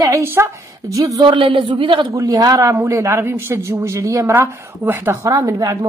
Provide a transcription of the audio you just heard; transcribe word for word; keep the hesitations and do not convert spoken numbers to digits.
عايشه تجي تزور لاله زبيده غتقول لها راه مولاي العربي مشى تزوج عليا مراة وحده أخرى من بعد ما.